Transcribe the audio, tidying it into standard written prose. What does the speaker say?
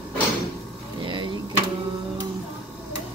There you go.